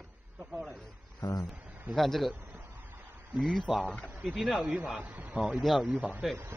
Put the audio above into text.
嗯，你看这个渔法，一定要有渔法。哦，一定要有渔法。对。